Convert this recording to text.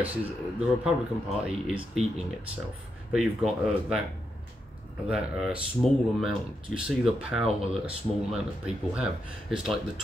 The Republican Party is eating itself, but you've got that small amount. You see the power that a small amount of people have. It's like the